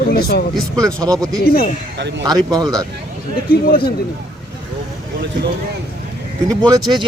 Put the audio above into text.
স্কুলের সভাপতি তারিফ মহলদার। কি বলেছেন তিনি? তিনি বলেছে যে।